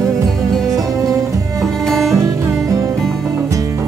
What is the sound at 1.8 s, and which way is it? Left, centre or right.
Music, centre.